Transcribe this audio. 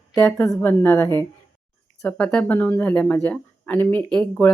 त्यातच बनणार आहे. चपात्या बनवून झाल्या माझ्या आणि मी एक गोळा.